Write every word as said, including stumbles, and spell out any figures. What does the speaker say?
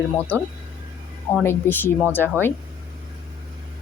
মতন, অনেক বেশি মজা হয়।